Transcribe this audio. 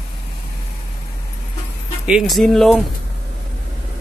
Yên zin luôn.